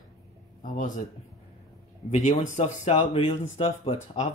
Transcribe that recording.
How was it? Video and stuff style reveals and stuff, but I have